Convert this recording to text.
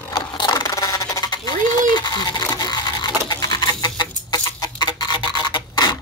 Really?